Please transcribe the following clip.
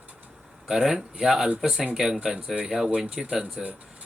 कारण ह्या अल्पसंख्याकांचं, ह्या वंचितांचं.